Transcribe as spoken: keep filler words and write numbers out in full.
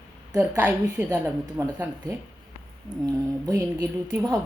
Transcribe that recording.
तर काय विषय झाला मी तुम्हाला सांगते. अं, बहीण गेली होती भाऊ.